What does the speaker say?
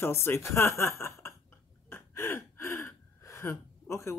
Fell asleep. Okay.